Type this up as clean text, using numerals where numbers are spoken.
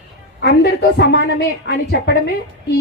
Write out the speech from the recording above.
అందరితో సమానమే అని చెప్పడమే ఈ.